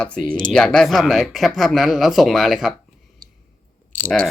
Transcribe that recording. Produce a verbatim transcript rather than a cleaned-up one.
สี อยากได้ภาพไหนแคปภาพนั้นแล้วส่งมาเลยครับ อ่า